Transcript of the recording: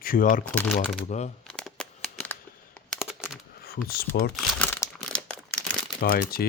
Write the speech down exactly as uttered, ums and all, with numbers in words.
Q R kodu var burada. Foot Sport gayet iyi.